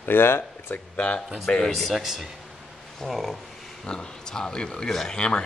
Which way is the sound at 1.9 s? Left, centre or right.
Centre.